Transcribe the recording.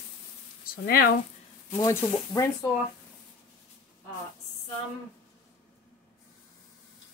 So now I'm going to rinse off some.